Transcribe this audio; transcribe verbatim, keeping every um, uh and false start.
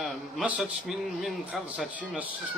ما صدتش من من نخلص هادشي، ما صدتش.